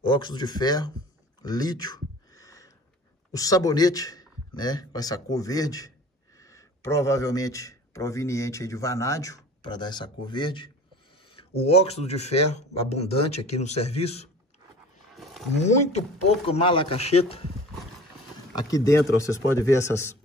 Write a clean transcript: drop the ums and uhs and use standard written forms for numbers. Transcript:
Óxido de ferro, lítio, o sabonete, né, com essa cor verde, provavelmente proveniente aí de vanádio, para dar essa cor verde. O óxido de ferro abundante aqui no serviço. Muito pouco malacacheta. Aqui dentro, ó, vocês podem ver essas